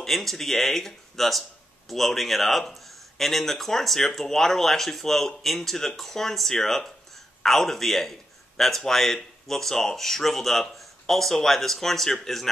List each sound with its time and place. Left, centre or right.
0.0 s speech: centre